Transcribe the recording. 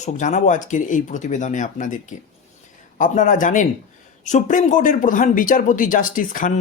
জানাবো আজকের এই প্রতিবেদনে আপনাদেরকে। আপনারা জানেন, সুপ্রিম কোর্টের প্রধান বিচারপতি জাস্টিস খান্না।